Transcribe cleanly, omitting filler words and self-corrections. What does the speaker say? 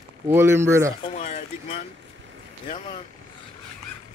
Hold him, brother. Come on, big man. Yeah, man.